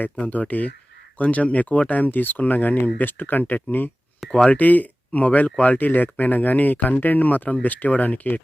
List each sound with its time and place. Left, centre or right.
0.0 s speech: left